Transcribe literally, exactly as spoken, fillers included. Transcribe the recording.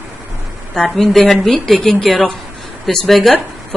That means they had been taking care of this beggar.